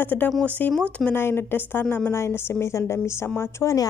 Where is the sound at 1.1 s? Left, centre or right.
Left.